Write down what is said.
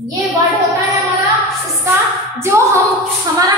ये वर्ड होता है हमारा इसका, जो हम हमारा।